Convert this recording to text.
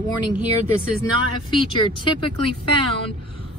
Warning here, this is not a feature typically found